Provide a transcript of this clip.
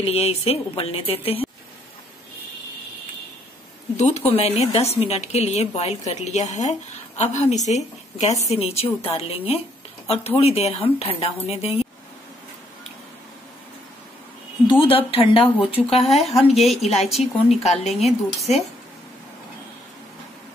लिए इसे उबलने देते हैं। दूध को मैंने 10 मिनट के लिए बॉईल कर लिया है। अब हम इसे गैस से नीचे उतार लेंगे और थोड़ी देर हम ठंडा होने देंगे। दूध अब ठंडा हो चुका है। हम ये इलायची को निकाल लेंगे दूध से।